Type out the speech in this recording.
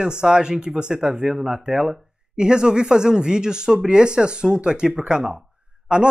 Mensagem que você está vendo na tela e resolvi fazer um vídeo sobre esse assunto aqui para o canal. A